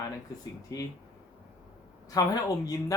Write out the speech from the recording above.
นั่นคือสิ่งที่ ทำให้เราอมยิ้มได้